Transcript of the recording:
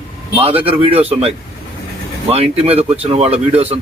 మా దగ్గర వీడియోస్ ఉన్నాయి. మా ఇంటి మీదకి వచ్చిన వాళ్ళ వీడియోస్.